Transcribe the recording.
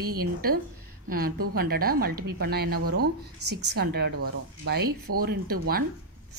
Into 200-ஐ multiple பண்ணால் என்ன வரும்? 600 வரும். By 4 into 1.